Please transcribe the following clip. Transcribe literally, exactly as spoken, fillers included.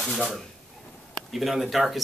Government. Even on the darkest